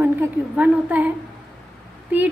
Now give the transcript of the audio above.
1 का क्यूब 1 होता है। पी।